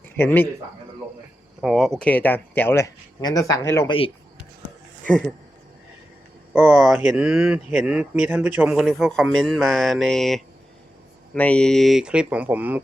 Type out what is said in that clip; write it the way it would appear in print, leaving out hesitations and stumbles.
เห็นมี สั่งให้มันลงไง อ๋อโอเคอาจารย์แจ๋วเลย งั้นจะสั่งให้ลงไปอีก ก็เห็นมีท่านผู้ชมคนนึงเขาคอมเมนต์มาในคลิปของผม